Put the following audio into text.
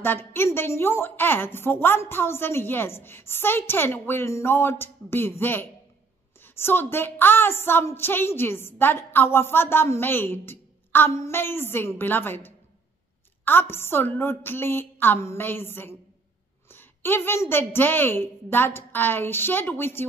That in the new earth for 1,000 years, Satan will not be there. So there are some changes that our Father made. Amazing, beloved. Absolutely amazing. Even the day that I shared with you.